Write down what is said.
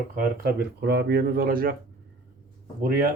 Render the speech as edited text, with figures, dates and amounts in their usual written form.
Harika bir kurabiyemiz olacak. Buraya.